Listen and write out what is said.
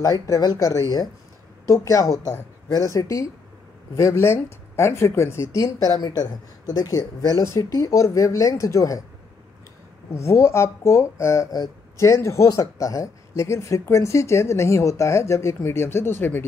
Light travel कर रही है तो क्या होता है? Velocity, wavelength and frequency, तीन पैरामीटर हैं। तो देखिए वेलोसिटी और वेवलेंथ जो है वो आपको चेंज हो सकता है, लेकिन फ्रीक्वेंसी चेंज नहीं होता है जब एक मीडियम से दूसरे मीडियम।